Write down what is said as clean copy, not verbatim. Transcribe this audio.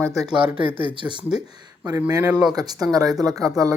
అయితే క్లారిటీ అయితే ఇచ్చేసింది. మరి మే నెలలో ఖచ్చితంగా రైతుల ఖాతాల్లో.